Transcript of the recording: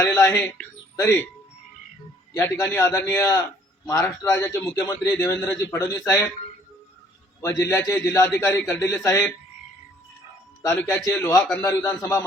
झालेला आहे. तरी या ठिकाणी आदरणीय महाराष्ट्र राज्याचे मुख्यमंत्री देवेंद्रजी फडणवीस साहेब व जिल्ह्याचे जिल्हाधिकारी कर्डिले साहेब, तालुक्याचे लोहा कंधार विधानसभा.